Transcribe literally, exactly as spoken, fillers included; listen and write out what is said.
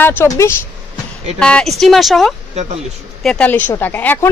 চব্বিশ স্টিমার সহ তেতাল্লিশশো তেতাল্লিশশো টাকা। এখন।